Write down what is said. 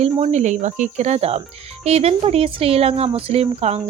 முன்னிலை வகிக்கிறது. இதன்படி ஸ்ரீலங்கா முஸ்லிம் காங்கிரஸ்.